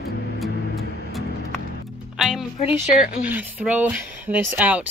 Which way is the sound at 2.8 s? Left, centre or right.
Left.